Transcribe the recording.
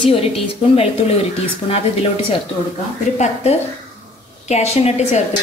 1 teaspoon, വെളുത്തുള്ളി 1 teaspoon, അത് ഇതിലോട്ട് ചേർത്ത് കൊടുക്കാം. ഒരു 10 കാഷ്യൂനട്ട് ചേർത്ത്.